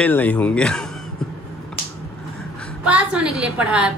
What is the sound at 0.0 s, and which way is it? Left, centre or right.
Speech, centre.